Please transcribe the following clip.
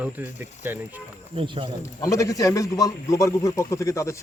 হতে দেখতে চাই না ইনশাআল্লাহ। আমরা দেখেছি MS global গ্রুপের পক্ষ থেকে তাদের।